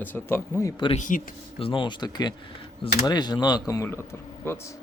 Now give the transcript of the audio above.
Так, ну і перехід знову ж таки з мережі на акумулятор. Клац.